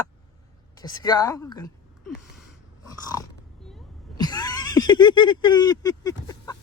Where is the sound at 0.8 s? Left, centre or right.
Centre.